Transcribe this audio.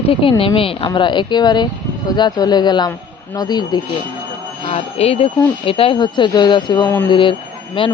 থেকে নেমে আমরা একেবারে সোজা চলে গেলাম নদীর দিকে। আর এই দেখুন, এটাই হচ্ছে জয়দা শিব মন্দিরের মেন।